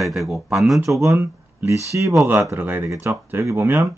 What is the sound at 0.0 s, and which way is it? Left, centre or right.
Speech, centre.